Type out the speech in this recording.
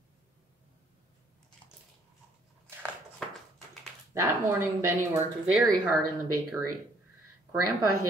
That morning, Benny worked very hard in the bakery. Grandpa